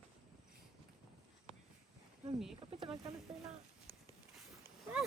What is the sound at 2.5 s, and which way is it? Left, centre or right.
Speech, centre.